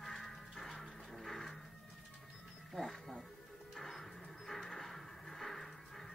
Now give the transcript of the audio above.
Look at that smoke.